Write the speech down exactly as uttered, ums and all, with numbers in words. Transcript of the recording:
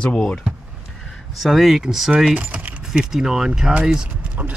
Award. So there you can see fifty-nine Ks. I'm just